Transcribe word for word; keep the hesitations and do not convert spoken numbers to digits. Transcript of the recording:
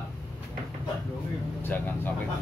Jangan sampai.